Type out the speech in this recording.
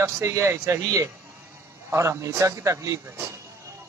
से ये ऐसा ही है और हमेशा की तकलीफ है।